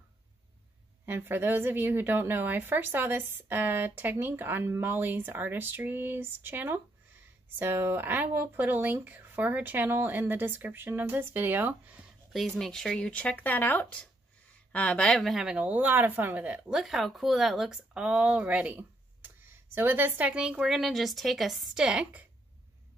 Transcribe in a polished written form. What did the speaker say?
And for those of you who don't know, I first saw this technique on Molly's Artistry's channel. So I will put a link for her channel in the description of this video. Please make sure you check that out. But I've been having a lot of fun with it. Look how cool that looks already. So with this technique, we're going to just take a stick.